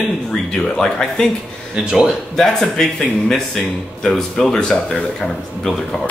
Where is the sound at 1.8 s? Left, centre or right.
Centre.